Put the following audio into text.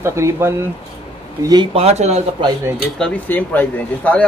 तकरीबन यही 5000 का प्राइस रेंज है, इसका भी same price range है। सारे।